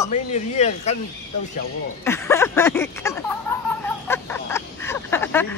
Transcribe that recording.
美女你也敢都笑我。